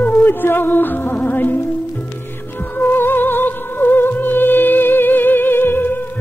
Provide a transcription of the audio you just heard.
무정하니.